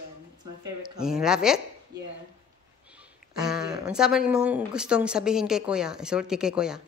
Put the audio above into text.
It's my favorite color. You love it? Yeah. Ah, unsa man imong gustong sabihin kay kuya? Isulti kay kuya.